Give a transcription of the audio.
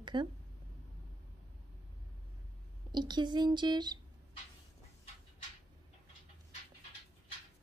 Bakın. 2 zincir.